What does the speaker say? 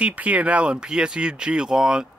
CP&L and PSEG long.